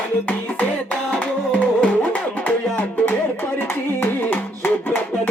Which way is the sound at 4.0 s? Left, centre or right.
Left.